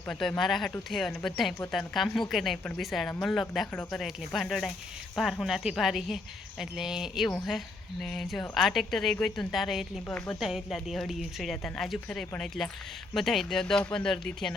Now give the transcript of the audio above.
પણ તોય મારા હાટું થયો અને બધાય પોતાનું કામ મૂકે નહીં, પણ બિસાડા મલ્લક દાખલો કરે એટલે ભાંડડાય ભાર હુનાથી ભારી હે, એટલે એવું હે. ને જો આ ટ્રેક્ટર એ ગોઈતું ને તારે એટલી બધા એટલા દી હળી ચડ્યા હતા ને આજુ ફેરે પણ એટલા બધા 10-15 દી થયા.